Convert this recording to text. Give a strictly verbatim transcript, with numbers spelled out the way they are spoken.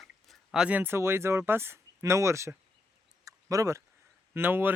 आज यांचं वय जवळपास नऊ वर्ष, बरोबर? नऊ वर्ष.